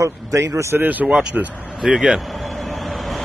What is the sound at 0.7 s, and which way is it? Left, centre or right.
Speech, right.